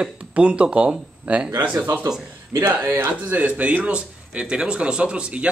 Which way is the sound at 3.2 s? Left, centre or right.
Right.